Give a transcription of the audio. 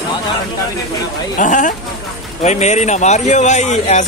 भाई मेरी ना मारियो भाई। ऐसा।